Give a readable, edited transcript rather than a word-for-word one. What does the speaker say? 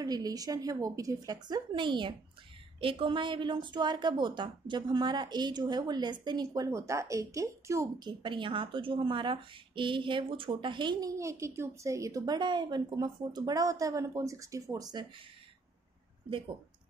Relation है वो भी रिफ्लेक्सिव नहीं है। A comma a belongs to R कब होता? जब हमारा ए जो है वो less than equal होता ए के क्यूब के। पर यहाँ तो जो हमारा ए है वो छोटा है ही नहीं है ए के क्यूब से, ये तो बड़ा है, 1,4 तो बड़ा होता है 1/64 से। देखो।